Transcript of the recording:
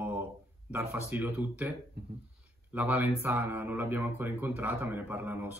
Dar fastidio a tutte. La Valenzana non l'abbiamo ancora incontrata, me ne parlano